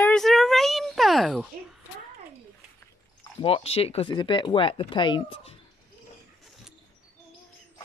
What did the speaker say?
Is there a rainbow? Watch it, because it's a bit wet, the paint.